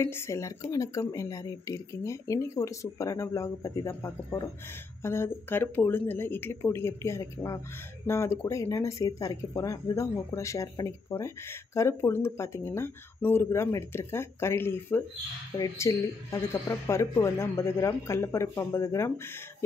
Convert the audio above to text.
Friends எல்லாருக்கும் வணக்கம். எல்லோரும் எப்படி இருக்கீங்க? இன்றைக்கி ஒரு சூப்பரான vlog பற்றி தான் பார்க்க போகிறோம். அதாவது கருப்பு உளுந்தில் இட்லி பொடி எப்படி அரைக்கலாம், நான் அது கூட என்னென்ன சேர்த்து அரைக்க போகிறேன் அதுதான் உங்கள் கூட ஷேர் பண்ணிக்க போகிறேன். கருப்பு உளுந்து பார்த்திங்கன்னா 100 கிராம் எடுத்திருக்கேன். கறி leaf, red chilli, அதுக்கப்புறம் பருப்பு வந்து 50 கிராம், கடலப்பருப்பு 50 கிராம்.